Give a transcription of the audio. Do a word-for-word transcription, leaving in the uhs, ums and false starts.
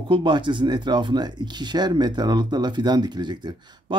Okul bahçesinin etrafına ikişer metre aralıklarla fidan dikilecektir.